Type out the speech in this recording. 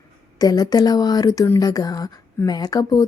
తెలతెలవారుతుండగా మేకపోతు.